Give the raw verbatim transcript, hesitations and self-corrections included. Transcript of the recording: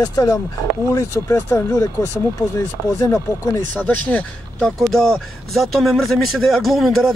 Predstavljam ulicu, predstavljam ljude koje sam upoznao iz podzemlja, pokojne i sadašnje, tako da zato me mrze, misle da ja glumim da radim.